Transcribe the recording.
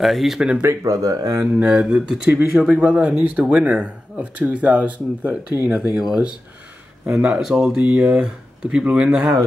He's been in Big Brother and the TV show Big Brother, and he's the winner of 2013, I think it was. And that's all the people who are in the house.